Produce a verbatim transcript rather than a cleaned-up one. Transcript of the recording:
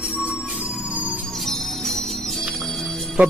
For